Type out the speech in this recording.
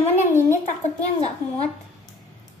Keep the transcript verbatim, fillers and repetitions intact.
Cuman yang ini takutnya nggak muat.